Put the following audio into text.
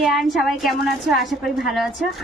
সবাই কেমন আছো? আশা করি ভালো আছো।